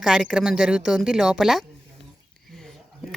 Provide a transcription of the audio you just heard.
కార్యక్రమం జరుగుతోంది లోపల.